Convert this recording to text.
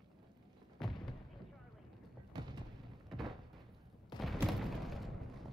Losing Charlie.